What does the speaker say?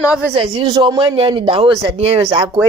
Na officers yi nso wɔn anya anidaho sɛdeɛ yɛ sɛ akoa.